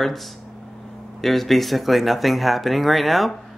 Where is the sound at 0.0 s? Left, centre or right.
Centre.